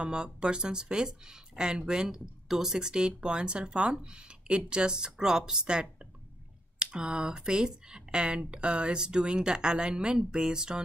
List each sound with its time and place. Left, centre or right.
0.0 s speech: centre